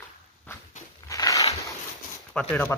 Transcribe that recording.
പത്തിട.